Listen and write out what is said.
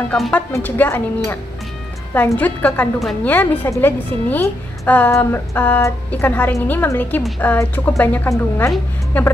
Yang keempat, mencegah anemia. Lanjut ke kandungannya, bisa dilihat di sini ikan haring ini memiliki cukup banyak kandungan. Yang